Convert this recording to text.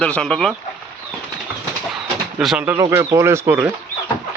సెంటర్లో, సెంటర్లో ఒక పోల్ వేసుకోర్రి.